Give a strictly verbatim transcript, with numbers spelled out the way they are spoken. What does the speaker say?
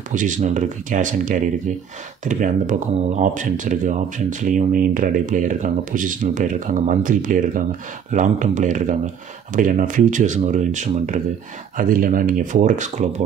Positional இருக்குது, cash and carry இருக்குது, திருப்பி அந்த பக்கம் ஆப்ஷன்ஸ் இருக்குது. ஆப்ஷன்ஸ்லேயுமே இன்ட்ராடே பிளேயர் இருக்காங்க, பொசிஷனல் பிளேயர் இருக்காங்க, மந்த்லி பிளேயர் இருக்காங்க, long term player இருக்காங்க. அப்படி இல்லைன்னா ஃப்யூச்சர்ஸ்னு ஒரு இன்ஸ்ட்ருமெண்ட் இருக்குது. அது இல்லைன்னா நீங்கள் ஃபோரெக்ஸ்குள்ளே.